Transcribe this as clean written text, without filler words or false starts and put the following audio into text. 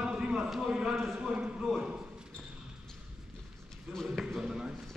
Ima svoj igrača, svoj broj.